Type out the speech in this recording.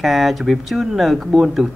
ការជម្រាបជូននៅក្បួនទូ